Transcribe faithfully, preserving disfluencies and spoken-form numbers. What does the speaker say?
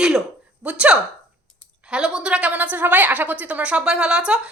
দিল, বুঝছো? হ্যালো বন্ধুরা, কেমন আছো সবাই? আশা করছি তোমরা সবাই ভালো আছো।